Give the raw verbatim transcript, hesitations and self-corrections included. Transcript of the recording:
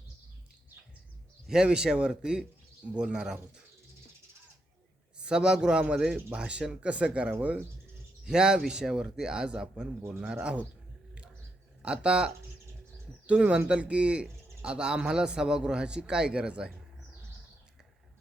ह्या विषयावरती बोलणार आहोत. सभागृहामध्ये भाषण कसं करावं ह्या विषयावरती आज आपण बोलणार आहोत. आता तुम्ही म्हणताल की आता आम्हाला सभागृहाची काय गरज आहे?